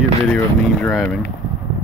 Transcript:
Get video of me driving.